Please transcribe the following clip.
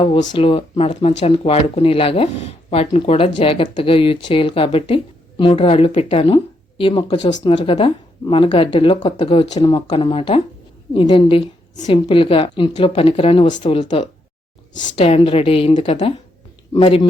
ఊసలు మడత మంచానికి వాడుకునేలాగా వాటిని కూడా జాగ్రత్తగా యూజ్ చేయాలి కాబట్టి 3 రాళ్ళు పెట్టాను. ఈ మొక్క చూస్తున్నారు కదా, మన గార్డెన్లో కొత్తగా వచ్చిన మొక్క అనమాట. ఇదండి సింపుల్గా ఇంట్లో పనికిరాని వస్తువులతో స్టాండ్ రెడీ అయింది కదా. మరి.